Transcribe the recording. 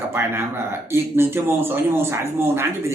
กับปลายน้ำว่าอีก1 ชั่วโมง2 ชั่วโมง3 ชั่วโมงน้ำจะไป